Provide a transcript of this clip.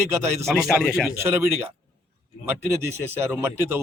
గత 5 సంవత్సరాల నుంచి విచ్చలవిడిగా మట్టిని తీసేశారు, మట్టి.